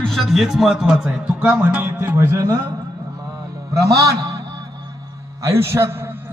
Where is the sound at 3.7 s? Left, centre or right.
Right.